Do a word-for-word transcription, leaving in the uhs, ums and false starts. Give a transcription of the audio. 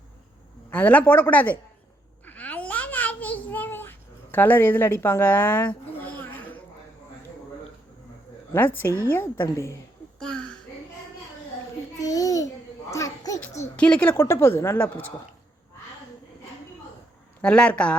அதெல்லாம் போடக்கூடாது. கலர் எதில் அடிப்பாங்க? அதெல்லாம் செய்ய தம்பி. கீழே கீழே கொட்ட போகுது, நல்லா பிடிச்சிக்கோ. நல்லா இருக்கா?